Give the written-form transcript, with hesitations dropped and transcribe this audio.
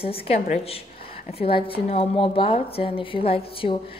This is Cambridge. If you like to know more about and if you like to